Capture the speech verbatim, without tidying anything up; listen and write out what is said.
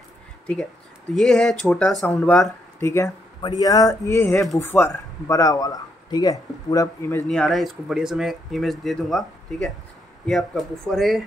ठीक है। तो ये है छोटा साउंड बार, ठीक है, बढ़िया। ये है बुफर बड़ा वाला, ठीक है। पूरा इमेज नहीं आ रहा है, इसको बढ़िया से मैं इमेज दे दूंगा, ठीक है। ये आपका बुफर है।